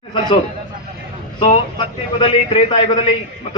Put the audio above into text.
ಸಲ್ಲಿಸೋದು. So ಸತ್ಯಯುಗದಲ್ಲಿ, ತ್ರೇತಾಯುಗದಲ್ಲಿ ಮತ್ತು.